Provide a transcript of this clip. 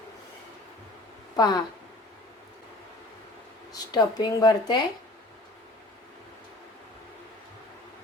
पहा, स्टफिंग भरते.